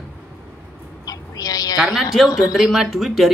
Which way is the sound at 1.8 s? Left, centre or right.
Centre.